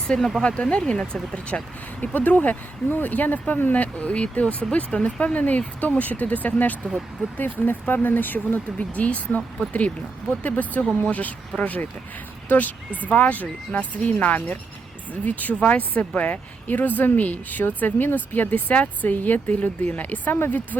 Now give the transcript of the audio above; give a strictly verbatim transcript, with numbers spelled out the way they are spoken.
Сильно багато енергії на це витрачати. І по-друге, ну я не впевнена, і ти особисто не впевнений в тому, що ти досягнеш того, бо ти не впевнений, що воно тобі дійсно потрібно, бо ти без цього можеш прожити. Тож зважуй на свій намір, відчувай себе і розумій, що це в мінус п'ятдесят це і є ти людина. І саме від твоєї